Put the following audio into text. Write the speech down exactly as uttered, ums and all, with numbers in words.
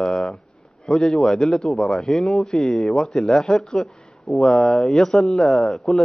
حججه وأدلته وبراهينه في وقت لاحق، ويصل كل.